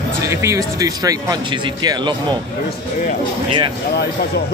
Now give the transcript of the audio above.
If he was to do straight punches, he'd get a lot more. Yeah. Yeah.